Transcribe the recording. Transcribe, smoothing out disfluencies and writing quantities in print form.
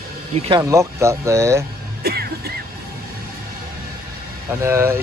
You can lock that there. And